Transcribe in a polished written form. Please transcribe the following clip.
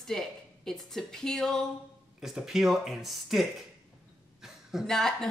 Stick. It's to peel. It's to peel and stick. Not.